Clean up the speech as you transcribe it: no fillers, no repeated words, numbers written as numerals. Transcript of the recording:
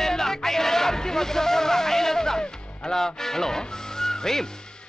Hello hello Rahim.